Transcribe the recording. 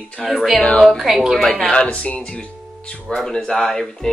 Tired right now. Getting a little cranky right now. Like behind the scenes, he was rubbing his eye, everything.